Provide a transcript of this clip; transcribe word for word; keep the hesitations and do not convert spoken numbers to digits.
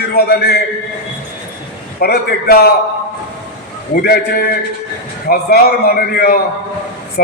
आशीर्वादाने परत एकदा उद्याचे खासदार माननीय.